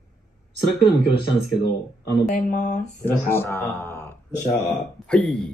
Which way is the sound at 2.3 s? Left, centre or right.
Left.